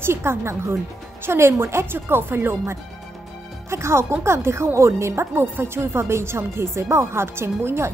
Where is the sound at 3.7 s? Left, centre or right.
Right.